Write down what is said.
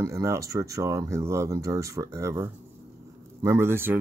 An outstretched arm, his love endures forever. Remember, these are